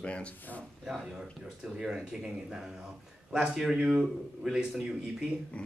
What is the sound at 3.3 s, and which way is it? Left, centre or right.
A man's voice, centre.